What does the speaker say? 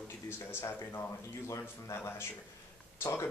Keep these guys happy and all, and you learned from that last year. Talk